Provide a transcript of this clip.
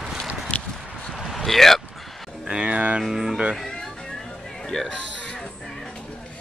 Yep. And yes.